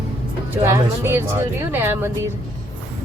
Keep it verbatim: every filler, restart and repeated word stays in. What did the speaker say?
જો આ મંદિર છે રહ્યું ને, આ મંદિર.